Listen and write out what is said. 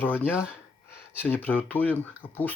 Доброго дня! Сьогодні приготуємо капусту.